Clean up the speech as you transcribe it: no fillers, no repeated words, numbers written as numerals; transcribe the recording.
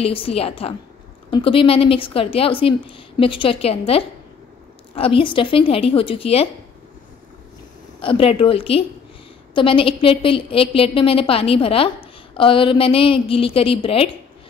Leaves लिया था, उनको भी मैंने मिक्स कर दिया उसी मिक्सचर के अंदर। अब ये स्टफिंग रेडी हो चुकी है ब्रेड रोल की। तो मैंने एक प्लेट में मैंने पानी भरा और मैंने गीली करी ब्रेड।